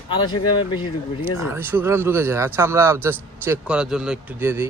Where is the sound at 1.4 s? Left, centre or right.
Centre.